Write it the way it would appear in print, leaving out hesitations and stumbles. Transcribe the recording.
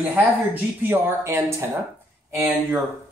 You have your GPR antenna and your